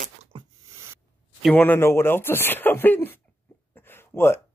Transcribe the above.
You want to know what else is coming? What?